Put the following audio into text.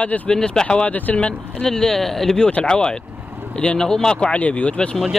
بالنسبة حوادث البيوت العوائل، لأنه ماكو عليه بيوت، بس.